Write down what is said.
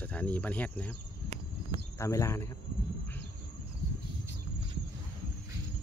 สถานีบ้านแฮดนะครับ ตามเวลานะครับ